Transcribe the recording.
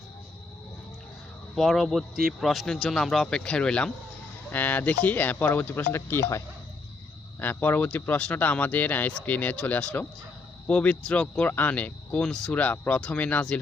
পরবর্তী প্রশ্নের জন্য আমরা অপেক্ষায় রইলাম। দেখি পরবর্তী প্রশ্নটা কি হয়। পরবর্তী প্রশ্নটা আমাদের স্ক্রিনে চলে আসলো। পবিত্র কোরআনে কোন সূরা প্রথমে নাজিল?